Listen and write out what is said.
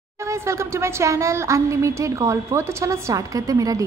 Guys, welcome to my channel unlimited Golpo। तो चलो start करते हैं मेरा।